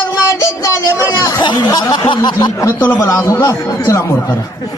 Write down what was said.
मार दे साले मन। नहीं, मारत नहीं जी, मैं तोला बला दूंगा, चला मोर करा।